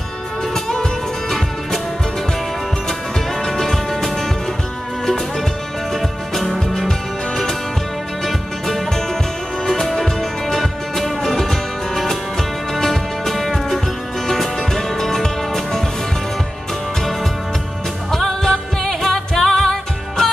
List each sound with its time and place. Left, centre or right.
3.4 s music: centre
5.9 s music: centre
8.3 s music: centre
18.1 s music: centre